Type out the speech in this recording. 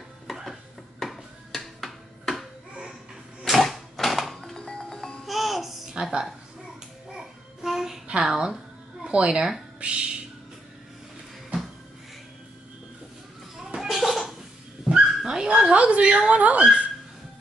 High five. Pound. Pointer. Psh. Oh, you want hugs or you don't want hugs?